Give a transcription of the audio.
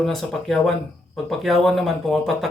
Na sa pakyawan. Pag pakyawan naman, pumapatak.